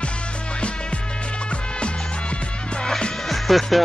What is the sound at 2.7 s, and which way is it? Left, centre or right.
Music, left.